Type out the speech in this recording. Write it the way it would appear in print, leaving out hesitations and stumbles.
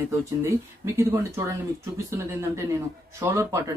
అయితే వచ్చింది. మీకు ఇదిగోండి చూడండి, మీకు చూపిస్తున్నది ఏంటంటే నేను షోల్డర్ పార్ట్.